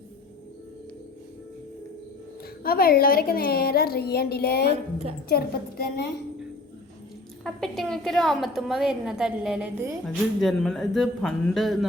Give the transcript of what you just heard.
ആ വെള്ളവരൊക്കെ നേരെ അറിയണ്ടില്ലേ ചെറുപ്പത്തിൽ തന്നെ. അപ്പറ്റിങ്ങൾക്ക് രോമത്തുമ്മ വരുന്നതല്ലേ ഇത്? അത് ജന്മ, ഇത് പണ്ട്.